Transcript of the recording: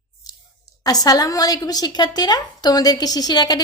আসসালামু আলাইকুম শিক্ষার্থীরা, তোমাদেরকে শিশির একাডেমি।